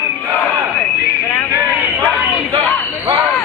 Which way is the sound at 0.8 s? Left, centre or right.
Left.